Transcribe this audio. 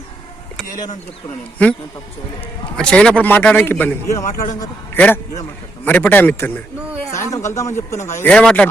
చేయలేనని చెప్తున్నా నేను. నేను తప్పు చేయలేదు. మరి చేయనప్పుడు మాట్లాడడానికి ఇబ్బంది. ఈడ మాట్లాడాం కదా. ఏడా? ఈడ మాట్లాడతాం. మరి ఎప్పుడు టైం ఇస్తారు మీరు? సాయంత్రం కలుద్దామని చెప్తున్నా కదా. ఏడ మాట్లాడుతారు?